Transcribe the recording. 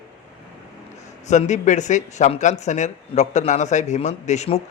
Sandeep Bedse, Shyamkant Saner, doctor Nanasaheb Hemant Deshmukh.